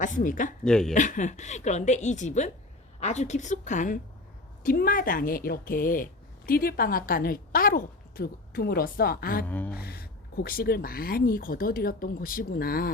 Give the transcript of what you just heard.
맞습니까? 예, 예. 그런데 이 집은 아주 깊숙한 뒷마당에 이렇게 디딜방앗간을 따로 둠으로써 곡식을 많이 걷어들였던 곳이구나.